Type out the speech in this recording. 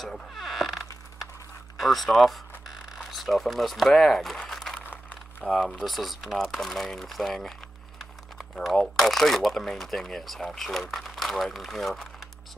So, first off, stuff in this bag. This is not the main thing. Here, I'll show you what the main thing is, actually, right in here. It's